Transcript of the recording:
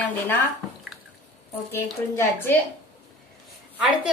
அப்படின்னா ஓகே, புரிஞ்சாச்சு. அடுத்து.